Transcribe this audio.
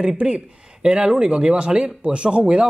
Reprieve era el único que iba a salir, pues ojo, cuidado.